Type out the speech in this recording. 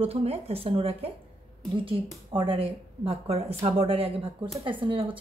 প্রথমে থাইসানুরাকে দুইটি অর্ডারে ভাগ করা, সাব অর্ডারে আগে ভাগ করছে। থাইসানুরা হচ্ছে